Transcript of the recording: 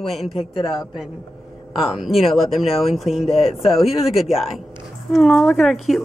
Went and picked it up and, you know, let them know and cleaned it. So he was a good guy. Oh, look at our cute